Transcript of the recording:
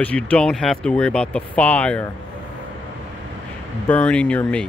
You don't have to worry about the fire burning your meat.